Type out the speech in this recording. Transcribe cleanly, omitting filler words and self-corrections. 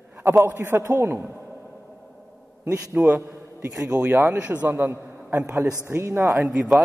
Aber auch die Vertonungen. Nicht nur die gregorianische, sondern ein Palestrina, ein Vivaldi.